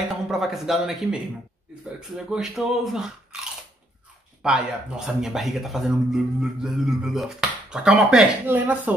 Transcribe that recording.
Então vamos provar que esse Danone aqui mesmo. Espero que seja gostoso. Paia. Nossa, minha barriga tá fazendo... Calma, peste! Helena.